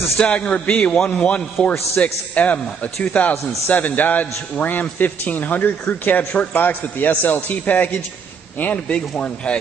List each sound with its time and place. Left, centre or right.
0.2 s a man's voice: left
8.9 s speech: centre